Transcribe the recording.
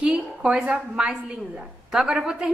Que coisa mais linda. Então agora eu vou terminar.